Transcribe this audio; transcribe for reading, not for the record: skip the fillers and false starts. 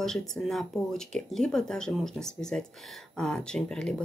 Ложиться на полочке, либо даже можно связать джемпер либо